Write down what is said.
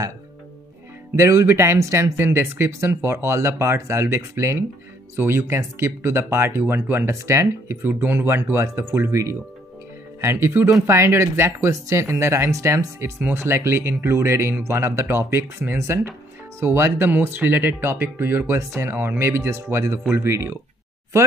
There will be timestamps in description for all the parts I will be explaining, so you can skip to the part you want to understand if you don't want to watch the full video. And if you don't find your exact question in the timestamps, it's most likely included in one of the topics mentioned. So watch the most related topic to your question, or maybe just watch the full video.